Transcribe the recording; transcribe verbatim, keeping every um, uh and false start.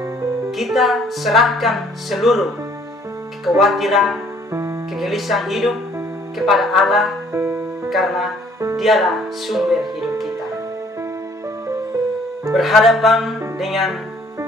Kita serahkan seluruh kekhawatiran, kegelisahan hidup kepada Allah karena Dialah sumber hidup kita. Berhadapan dengan